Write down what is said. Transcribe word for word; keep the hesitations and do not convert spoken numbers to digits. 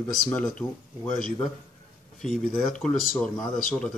البسملة واجبة في بدايات كل السور ما عدا سورة.